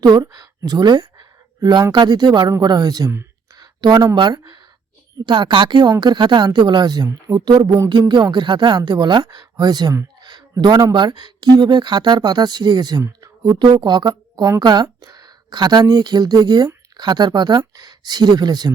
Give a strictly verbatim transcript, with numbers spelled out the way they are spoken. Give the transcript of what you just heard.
উত্তর, ঝোলে লঙ্কা দিতে বারণ করা হয়েছে। ত নম্বর, তা কাকে অঙ্কের খাতা আনতে বলা হয়েছে? উত্তর, বঙ্কিমকে অঙ্কের খাতা আনতে বলা হয়েছে। দ নম্বর, কিভাবে খাতার পাতা ছিঁড়ে গেছে? উত্তর, কঙ্কা খাতা নিয়ে খেলতে গিয়ে খাতার পাতা ছিঁড়ে ফেলেছে।